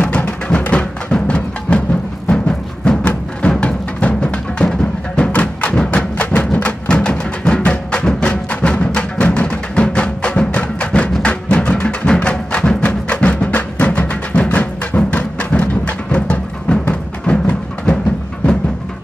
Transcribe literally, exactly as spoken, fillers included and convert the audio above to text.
(no speech)